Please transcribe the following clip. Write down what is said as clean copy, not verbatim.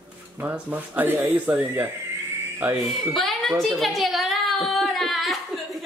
Más, más. Ahí está bien ya. Ahí. Bueno, chicas, llegó la hora.